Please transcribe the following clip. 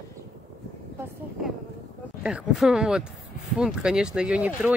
Поставь камеру. Так, вот, фунт, конечно, ее не тронет.